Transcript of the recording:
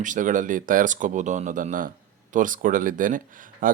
ನಿಮಿಷಗಳಲ್ಲಿ ತಯಾರಿಸ್ಕೋಬೋದು ಅನ್ನೋದನ್ನು ತೋರಿಸ್ಕೊಡಲಿದ್ದೇನೆ.